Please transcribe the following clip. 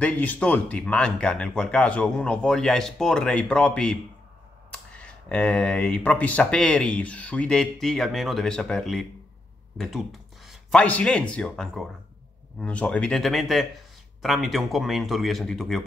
Degli stolti manca, nel qual caso uno voglia esporre i propri saperi sui detti, almeno deve saperli del tutto. Fai silenzio ancora. Non so, evidentemente tramite un commento lui ha sentito che io